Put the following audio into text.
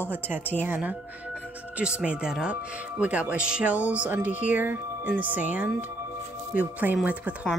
Her Tatiana. Just made that up. We got shells under here in the sand. We were playing with.